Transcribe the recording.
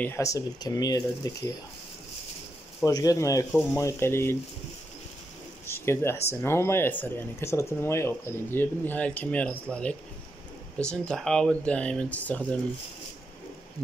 حسب الكمية اللي عندك إياها. وش قد ما يكون مي قليل شقد أحسن، هو ما يأثر يعني كثرة المي أو قليل، هي بالنهاية الكمية راح تطلع لك، بس انت حاول دائما تستخدم.